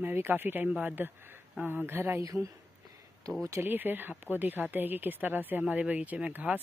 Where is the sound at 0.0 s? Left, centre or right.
Right.